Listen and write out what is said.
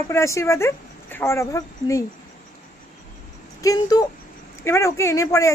ঠাকুরের আশীর্বাদে খাওয়ার অভাব নেই। কিন্তু এবার ওকে এনে পরে।